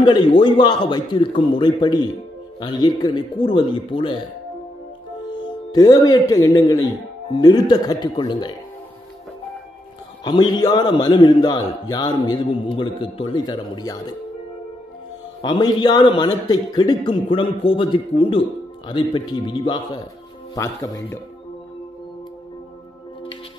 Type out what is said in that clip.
கண்களை ஓய்வாக வைத்திருக்கும் முறைப்படி நான் ஏற்கனவே கூறுவதைப் போல தேவையற்ற எண்ணங்களை நிறுத்த கற்றுக்கொள்ளுங்கள். அமைதியான மனம் இருந்தால் யாரும் எதுவும் உங்களுக்கு தொல்லை தர முடியாது. அமைதியான மனத்தை கெடுக்கும் குணம் கோபத்திற்கு உண்டு. அதை பற்றி விரிவாக பார்க்க வேண்டும்.